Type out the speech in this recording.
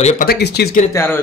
और ये पता किस चीज के लिए तैयार हो?